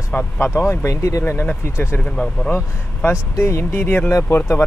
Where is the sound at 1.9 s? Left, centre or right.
Centre.